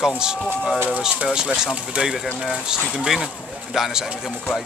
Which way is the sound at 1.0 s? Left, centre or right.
Centre.